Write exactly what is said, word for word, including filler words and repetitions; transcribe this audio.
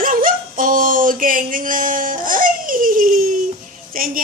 โอ้เก่งจังเลยเอ้ย ใจเย็น